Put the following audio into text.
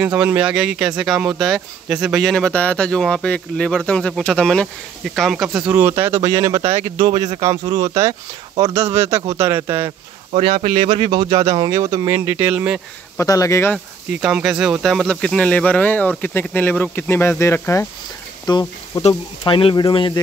समझ में आ गया कि कैसे काम होता है। जैसे भैया ने बताया था, जो वहाँ पे एक लेबर थे उनसे पूछा था मैंने कि काम कब से शुरू होता है, तो भैया ने बताया कि 2 बजे से काम शुरू होता है और 10 बजे तक होता रहता है। और यहाँ पे लेबर भी बहुत ज़्यादा होंगे, वो तो मेन डिटेल में पता लगेगा कि काम कैसे होता है, मतलब कितने लेबर हैं और कितने कितने लेबर को कितनी भैंस दे रखा है, तो वो तो फाइनल वीडियो में ही।